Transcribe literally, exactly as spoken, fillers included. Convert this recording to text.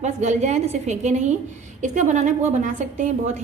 बस गल जाए तो इसे फेंके नहीं। इसका बनाना पुआ बना सकते हैं, बहुत।